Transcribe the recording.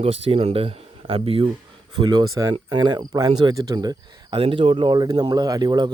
മാംഗോസ്റ്റീനുണ്ട്, അബിയു, ഫുലോസാൻ, അങ്ങനെ പ്ലാന്റ്സ് വെച്ചിട്ടുണ്ട്. അതിന്റെ ചുവട്ടിൽ ഓൾറെഡി നമ്മൾ അടിവളമൊക്കെ.